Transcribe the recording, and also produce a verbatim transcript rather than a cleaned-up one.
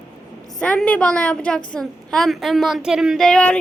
Sen mi bana yapacaksın? Hem envanterimde var.